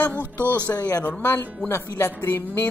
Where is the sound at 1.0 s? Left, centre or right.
Left.